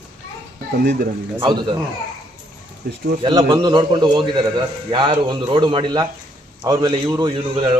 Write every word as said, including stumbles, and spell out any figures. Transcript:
ತಂದಿದ್ದೀರಾ ನೀವು? ಹೌದು ಸರ್. ಎಷ್ಟು ವರ್ಷ? ಎಲ್ಲ ಬಂದು ನೋಡ್ಕೊಂಡು ಹೋಗಿದ್ದಾರೆ ಸರ್. ಯಾರು ಒಂದು ರೋಡು ಮಾಡಿಲ್ಲ. ಅವ್ರ ಮೇಲೆ ಇವರು, ಇವ್ರ ಮೇಲೆ.